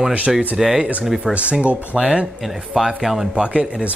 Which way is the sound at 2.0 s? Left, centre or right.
Right.